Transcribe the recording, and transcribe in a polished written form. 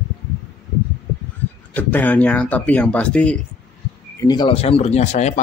detailnya, tapi yang pasti ini kalau saya menurutnya saya